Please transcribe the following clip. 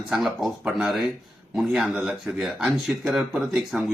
चांगला पाऊस पडणार आहे, म्हणून हे अंदाज लक्षात घ्या. आणि शेतकऱ्याला परत एक सांगू.